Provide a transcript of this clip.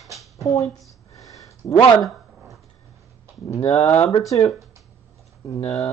Points. 1. Number 2.